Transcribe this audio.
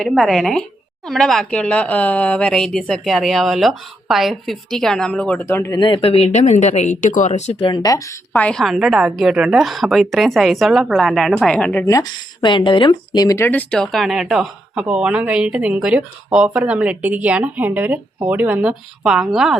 പറയണേ. നമ്മുടെ ബാക്കിയുള്ള വെറൈറ്റീസൊക്കെ അറിയാമല്ലോ. 550-ക്കാണ് നമ്മൾ കൊടുത്തുകൊണ്ടിരുന്നത്. ഇപ്പോൾ വീണ്ടും ഇതിന്റെ റേറ്റ് കുറച്ചിട്ടുണ്ട്, 500 ആക്കിയിട്ടുണ്ട്. അപ്പോൾ ഇത്രയും സൈസുള്ള പ്ലാന്റാണ് 500-ന്. വേണ്ടവരും ലിമിറ്റഡ് സ്റ്റോക്കാണ് കേട്ടോ. അപ്പോൾ ഓണം കഴിഞ്ഞിട്ട് നിങ്ങൾക്കൊരു ഓഫർ നമ്മൾ ഇട്ടിരിക്കുകയാണ്. വേണ്ടവർ ഓടി വന്ന് വാങ്ങുക.